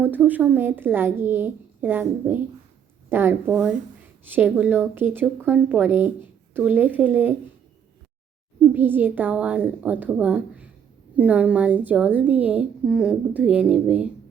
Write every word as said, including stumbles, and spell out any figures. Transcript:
মধু সমেত লাগিয়ে রাখবে। তারপর সেগুলো কিছুক্ষণ পরে তুলে ফেলে ভিজে তাওয়াল অথবা নর্মাল জল দিয়ে মুখ ধুয়ে নেবে।